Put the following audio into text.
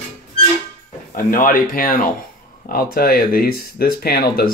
A naughty panel. I'll tell you, this panel does